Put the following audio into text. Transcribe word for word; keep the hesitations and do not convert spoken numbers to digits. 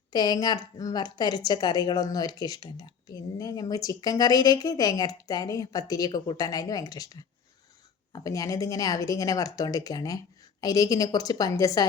തേങ്ങ വറുത്തരച്ച കറികളൊന്നും അവർക്ക് ഇഷ്ടമല്ല. പിന്നെ നമ്മൾ ചിക്കൻ കറിയിലേക്ക് തേങ്ങ അരച്ചാൽ പത്തിരിയൊക്കെ കൂട്ടാൻ അതിന് ഭയങ്കര ഇഷ്ടമാണ്. അപ്പം ഞാനിതിങ്ങനെ അവരിങ്ങനെ വറുത്തോണ്ടിരിക്കുകയാണേ. അതിലേക്ക് ഇനി കുറച്ച് പഞ്ചസാര.